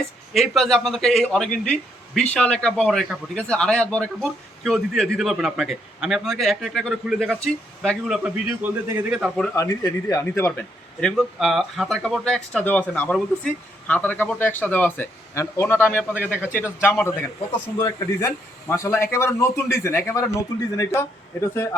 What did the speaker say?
এই প্রাইসে আপনাদেরকে এই অর্গেন্ডি বিশাল একটা বহরের কাপড়, ঠিক আছে, 2.5 হাত বহরের কাপড় কেউ দিতে দিতে পারবেন আপনাকে। আমি আপনাকে একটা একটা করে খুলে দেখাচ্ছি, বাকিগুলো আপনার ভিডিও কল দিয়ে দেখে দেখে তারপরে নিতে পারবেন। এটা কিন্তু হাতার কাপড়টা এক্সট্রা দেওয়া আছে না, আবার বলতেছি হাতার কাপড়টা এক্সট্রা দেওয়া আছে। অ্যান্ড ওনাটা আমি আপনাদেরকে দেখাচ্ছি। এটা জামাটা দেখেন কত সুন্দর একটা ডিজাইন, মাশাআল্লাহ, একেবারে নতুন ডিজাইন, একেবারে নতুন ডিজাইন। এটা হচ্ছে।